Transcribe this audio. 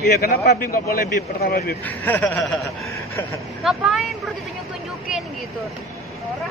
Iya, kenapa Bim nggak boleh Bib pertama Bib? Ngapain perlu ditunjuk-tunjukin gitu?